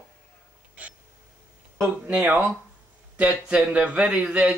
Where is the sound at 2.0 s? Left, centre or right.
Right.